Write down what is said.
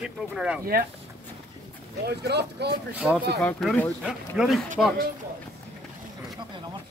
Keep moving around. Yeah. Boys, get off the concrete. Off the concrete, boys. Ready? Box.